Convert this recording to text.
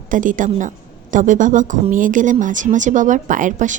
দিতাম না। তবে বাবা ঘুমিয়ে গেলে মাঝে মাঝে বাবার পায়ের পাশে।